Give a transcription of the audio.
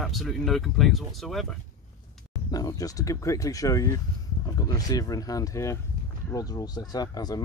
Absolutely no complaints whatsoever. Now, just to quickly show you, I've got the receiver in hand here. Rods are all set up, as I